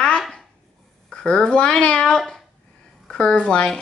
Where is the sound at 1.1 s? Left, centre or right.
Centre.